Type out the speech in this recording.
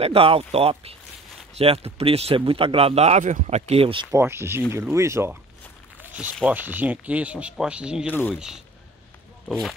Legal, top. Certo? O preço é muito agradável. Aqui os postes de luz, ó. Esses postes aqui são os postes de luz. Tô